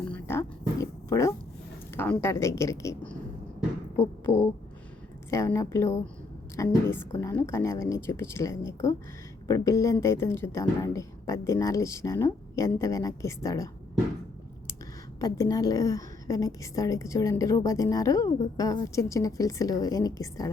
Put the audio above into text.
అనమాట. ఇప్పుడు కౌంటర్ దగ్గరికి ఉప్పు, 7 అప్లు అన్నీ తీసుకున్నాను, కానీ అవన్నీ చూపించలేదు మీకు. ఇప్పుడు బిల్ ఎంత అవుతుందో చూద్దాం రండి. 10 దినార్లు ఇచ్చినాను, ఎంత వెనక్కి ఇస్తాడో. 10 దినార్లు వెనక్కి ఇస్తాడు. ఇక చూడండి, రూపా దినారు చిన్న చిన్న ఫిల్సులు వెనక్కి ఇస్తాడు.